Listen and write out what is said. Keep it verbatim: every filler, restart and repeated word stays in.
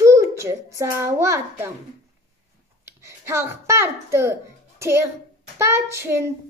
ཆོས་ཀྱི་རྩ་བ་དང་། ལྷག་པར་དུ་ཐེག་པ་ཆེན།